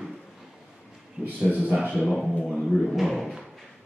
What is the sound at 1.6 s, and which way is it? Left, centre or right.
Speech, centre.